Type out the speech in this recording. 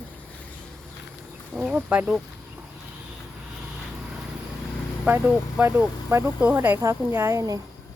โอ้ปลาดุก ปลาดุกปลาดุกปลาดุกตัวเท่าไหร่คะคุณยายอันนี้